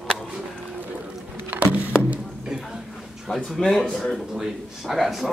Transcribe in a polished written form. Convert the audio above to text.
Like 2 minutes? Please. I got some.